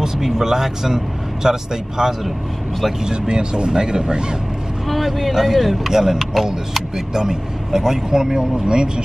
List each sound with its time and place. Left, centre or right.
0.0 s speech: centre
3.1 s speech: right
4.8 s speech: centre
5.3 s speech: centre
7.2 s speech: centre